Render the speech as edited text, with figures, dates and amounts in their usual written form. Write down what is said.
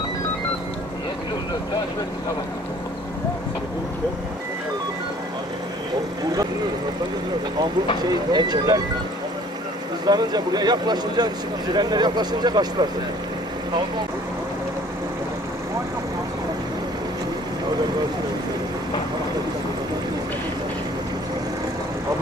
Burada ekipler hızlanınca buraya yaklaşınca, sirenler yaklaşınca kaçtılar.